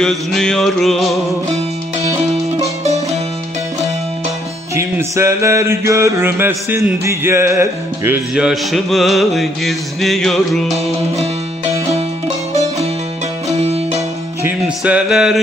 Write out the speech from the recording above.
Gözlüyorum. Kimseler görmesin diye gözyaşımı gizliyorum. Kimseler